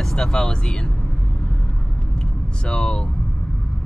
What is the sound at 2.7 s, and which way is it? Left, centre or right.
Speech, left.